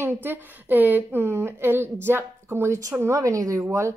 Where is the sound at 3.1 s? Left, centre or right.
Right.